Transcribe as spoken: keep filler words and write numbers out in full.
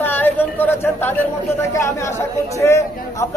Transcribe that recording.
আয়োজন করেছেন তাদের মধ্যে থেকে আমি আশা করছি।